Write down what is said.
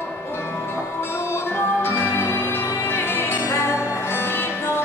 (no speech)